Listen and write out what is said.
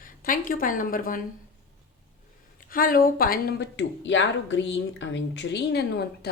Thank you, pile number 1. Hello, pile number 2. ಯಾರು green ಅವೆಂಚುರೀನ್ ಅನ್ನುವಂಥ.